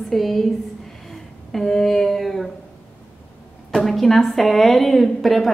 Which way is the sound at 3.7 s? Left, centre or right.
Centre.